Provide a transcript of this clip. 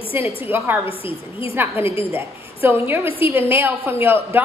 Send it to your harvest season. He's not going to do that. So when you're receiving mail from your